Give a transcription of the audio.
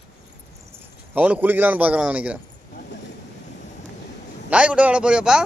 அவனும் குளிக்கலான்னு பார்க்குறான் நினைக்கிறேன். நாய் கூட விளாட போறியாப்பா?